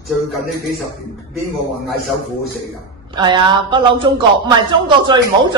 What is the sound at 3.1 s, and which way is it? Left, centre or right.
A woman's voice, centre.